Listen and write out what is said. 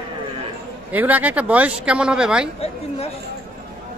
এগুলো এক একটা বয়স কেমন হবে ভাই? 3 মাস।